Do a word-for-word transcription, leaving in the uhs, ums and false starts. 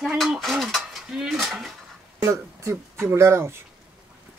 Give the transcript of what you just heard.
ती ती म लिएर आउँछु।